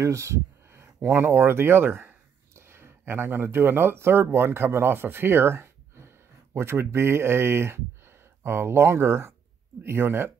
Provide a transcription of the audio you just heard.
Use one or the other. And I'm going to do another third one coming off of here, which would be a longer unit.